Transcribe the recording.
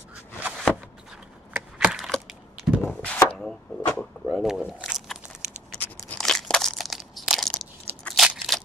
We'll start off with the book right away.